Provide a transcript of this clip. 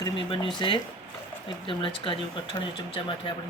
Creamy બન્યું છે, એકદમ લચકા જેવું. કઠણ ચમચામાંથી આપણે.